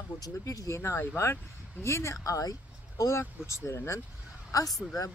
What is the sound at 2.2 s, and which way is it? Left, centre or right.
Speech, left.